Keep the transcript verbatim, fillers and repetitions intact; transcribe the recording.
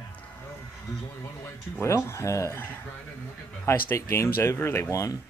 Well, uh, High State game's over. They won.